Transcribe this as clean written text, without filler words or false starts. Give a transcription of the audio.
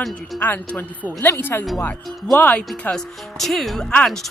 124. Let me tell you why. Why? Because 2 and